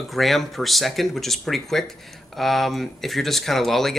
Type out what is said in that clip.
gram per second, which is pretty quick. If you're just kind of lollygagging.